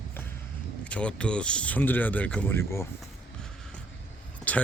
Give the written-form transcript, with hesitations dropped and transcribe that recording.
저것도 손질해야 될 그물이고.